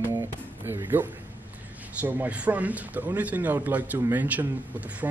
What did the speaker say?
More. There we go. So my front, the only thing I would like to mention with the front.